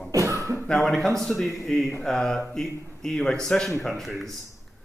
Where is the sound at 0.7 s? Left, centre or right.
Centre.